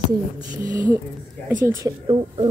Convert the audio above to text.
Gente, eu